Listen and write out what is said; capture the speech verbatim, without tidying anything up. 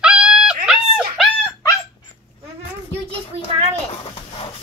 Aren't ya? Mm-hmm. You just remodeled.